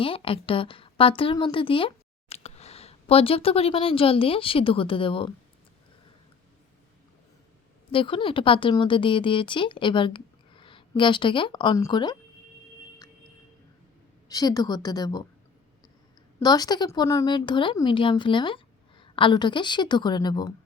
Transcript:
একটা পাত্রের মধ্যে দিয়ে পর্যাপ্ত পরিমাণে জল দিয়ে সিদ্ধ করতে দেব। দেখুন, একটা পাত্রের মধ্যে দিয়ে দিয়েছি। এবার গ্যাসটাকে অন করে সিদ্ধ করতে দেব। 10 থেকে 15 মিনিট ধরে মিডিয়াম ফ্লেমে আলুটাকে সিদ্ধ করে নেব।